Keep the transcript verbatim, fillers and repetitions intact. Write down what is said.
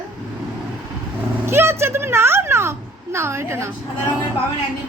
কি হচ্ছে? তুমি নাও নাও নাও, এটা নাও। সাদা রঙের পাবেন একদিন।